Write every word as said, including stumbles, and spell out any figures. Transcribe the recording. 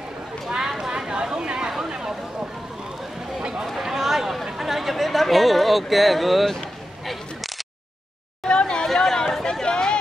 Anh ơi, anh ơi, chụp em. Oh, ok, good. Vô nè, vô nè, rồi tay chế.